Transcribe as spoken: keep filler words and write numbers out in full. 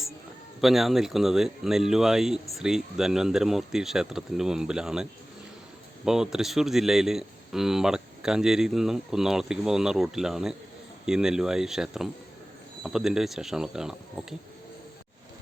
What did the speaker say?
ഇപ്പോൾ ഞാൻ നിൽക്കുന്നത് നെല്ലുവായി ശ്രീ ധന്വന്തരമൂർത്തി ക്ഷേത്രത്തിന്റെ മുമ്പിലാണ്. അപ്പോൾ തൃശ്ശൂർ ജില്ലയിൽ വടക്കാഞ്ചേരിയിൽ നിന്നും കുന്നംകുളത്തേക്ക് പോകുന്ന റൂട്ടിലാണ് ഈ നെല്ലുവായി ക്ഷേത്രം. അപ്പോൾ ഇതിന്റെ വിശേഷങ്ങളൊക്കെ കാണാം. ഓക്കെ.